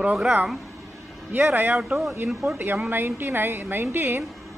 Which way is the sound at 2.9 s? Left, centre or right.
Right.